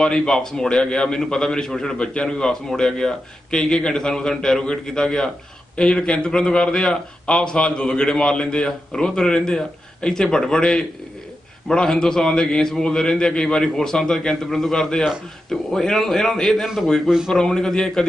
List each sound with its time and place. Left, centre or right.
0.0 s a man's voice: centre
16.6 s a man's voice: centre
17.3 s a man's voice: centre